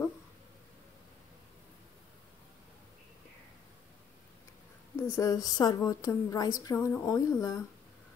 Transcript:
This is Sarvottam rice bran oil.